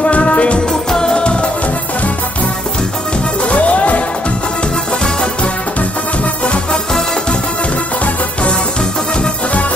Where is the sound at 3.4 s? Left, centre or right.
Left.